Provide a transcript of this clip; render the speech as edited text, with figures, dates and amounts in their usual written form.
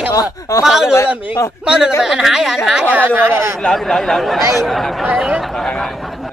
Mau đưa lên miệng, mau đưa lên miệng. Anh Hải à, anh Hải à, anh Hải à. Lợi.